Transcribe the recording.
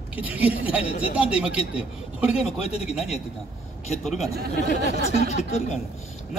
蹴ってないね。絶対あんた今蹴ってよ。俺が今こうやってる時何やってたん？蹴っとるかな。普通に蹴っとるかな。